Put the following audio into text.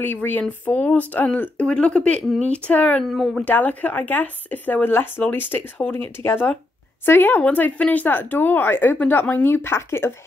Reinforced, and it would look a bit neater and more delicate, I guess, if there were less lolly sticks holding it together. So yeah, once I finished that door, I opened up my new packet of